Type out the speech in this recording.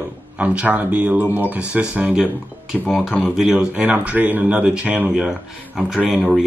I'm trying to be a little more consistent and keep on coming with videos. And I'm creating another channel, y'all. I'm creating a